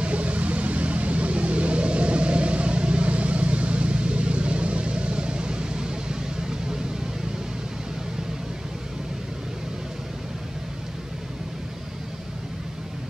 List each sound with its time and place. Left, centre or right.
0.0 s vehicle: right